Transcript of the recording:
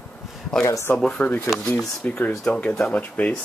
I got a subwoofer because these speakers don't get that much bass.